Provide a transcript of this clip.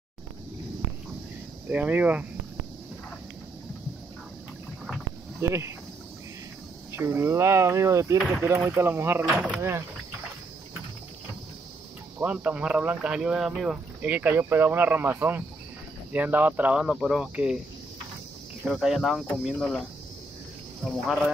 Sí, amigos. Sí. Chulada, amigo, de tiro que tiramos ahorita la mojarra blanca, vean. Cuánta mojarra blanca salió, vean, amigos. Es que cayó pegado una ramazón. Ya andaba trabando, pero es que creo que ahí andaban comiendo la mojarra.